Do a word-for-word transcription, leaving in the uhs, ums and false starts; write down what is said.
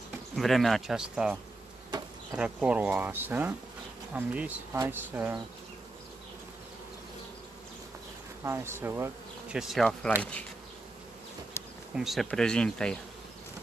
Vremea aceasta răcoroasă, am zis hai să hai să văd ce se află aici, cum se prezintă ea.